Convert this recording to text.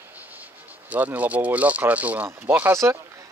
Задний лобовой lar qaratilgan. Bahasi?